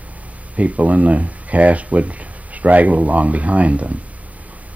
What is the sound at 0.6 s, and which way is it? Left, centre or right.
Speech, right.